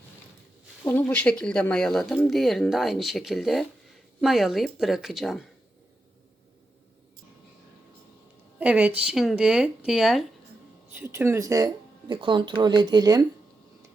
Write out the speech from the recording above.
Bunu bu şekilde mayaladım. Diğerini de aynı şekilde mayalayıp bırakacağım. Evet, şimdi diğer sütümüze bir kontrol edelim.